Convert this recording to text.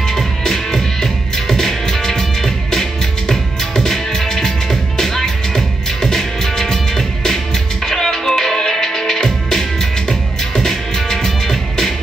(no speech)